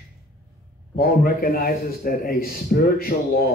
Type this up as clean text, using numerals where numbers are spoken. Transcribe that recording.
Paul recognizes that a spiritual law